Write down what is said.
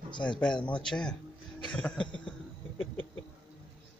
Sounds better than my chair.